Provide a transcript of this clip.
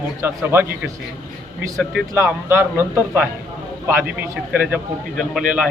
मोर्चात सहभागी कसे? मी सत्तेतला आमदार नंतरच आहे, आधी मी शेतकऱ्याच्या पोटी जन्मलेला आहे.